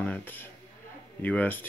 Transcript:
On it. UST.